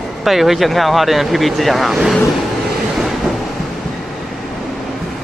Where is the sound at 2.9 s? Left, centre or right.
Centre.